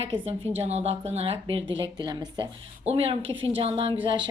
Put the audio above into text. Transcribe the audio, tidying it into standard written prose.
Herkesin fincana odaklanarak bir dilek dilemesi. Umuyorum ki fincandan güzel